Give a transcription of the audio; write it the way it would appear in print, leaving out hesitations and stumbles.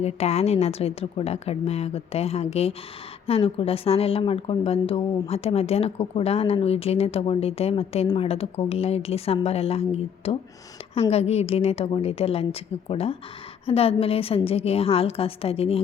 Tan ಏನಾದರೂ ಇದ್ದರೂ ಕೂಡ ಕಡಿಮೆ ಆಗುತ್ತೆ. ಹಾಗೆ ನಾನು ಕೂಡ ಸ್ನಾನ ಎಲ್ಲ ಮಾಡ್ಕೊಂಡು ಬಂದು ಮತ್ತು ಮಧ್ಯಾಹ್ನಕ್ಕೂ ಕೂಡ ನಾನು ಇಡ್ಲಿನೇ ತೊಗೊಂಡಿದ್ದೆ. ಮತ್ತೇನು ಮಾಡೋದಕ್ಕೆ ಹೋಗಲಿಲ್ಲ, ಇಡ್ಲಿ ಸಾಂಬಾರೆಲ್ಲ ಹಾಗಿತ್ತು, ಹಾಗಾಗಿ ಇಡ್ಲಿನೇ ತೊಗೊಂಡಿದ್ದೆ ಲಂಚ್ಗೂ ಕೂಡ. ಅದಾದಮೇಲೆ ಸಂಜೆಗೆ ಹಾಲು ಕಾಯಿಸ್ತಾ ಇದ್ದೀನಿ.